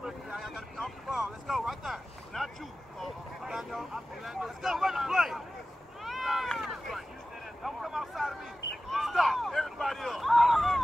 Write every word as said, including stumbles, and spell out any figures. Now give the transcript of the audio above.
I gotta be off the ball. Let's go, right there. Not you. Uh, Orlando. Orlando. Let's go, run the play. Don't come outside of me. Stop. Everybody up.